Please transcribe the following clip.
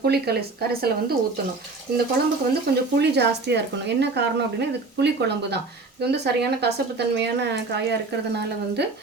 புளி கரைசலை வந்து ஊற்றணும். இந்த குழம்புக்கு வந்து கொஞ்சம் புளி ஜாஸ்தியாக இருக்கணும். என்ன காரணம் அப்படின்னா, இதுக்கு புளி குழம்பு தான். இது வந்து சரியான கசப்பு தன்மையான காயாக இருக்கிறதுனால வந்து